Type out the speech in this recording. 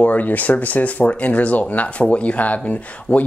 your services, for end result, not for what you have and what